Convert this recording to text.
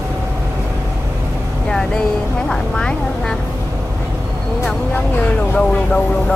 Giờ đi thấy thoải mái hơn ha, chứ không giống như lù đù lù đù lù đù.